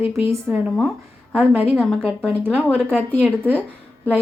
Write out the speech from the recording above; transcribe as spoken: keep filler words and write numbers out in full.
Piece வேணுமோ அது மாதிரி நம்ம கட் பண்ணிக்கலாம். ஒரு கத்தி எடுத்து.